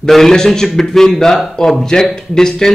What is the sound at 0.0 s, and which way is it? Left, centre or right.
A man's voice, centre.